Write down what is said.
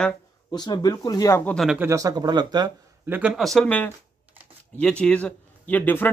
उसमें बिल्कुल ही आपको धनक के जैसा कपड़ा लगता है, लेकिन असल में ये चीज़ ये डिफरेंट।